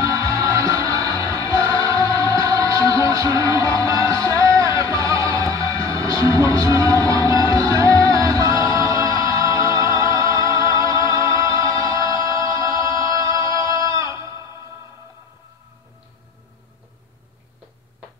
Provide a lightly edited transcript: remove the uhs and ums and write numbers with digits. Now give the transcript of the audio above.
时光，时光慢些吧，时光，时光慢些吧。